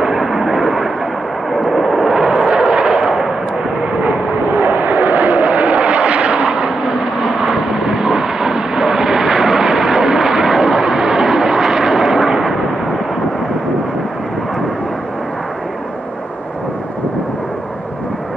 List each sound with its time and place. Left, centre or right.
0.0 s vehicle: centre
1.5 s artillery fire: centre
4.6 s vehicle: right
4.9 s vehicle: right; by 12.5 s centre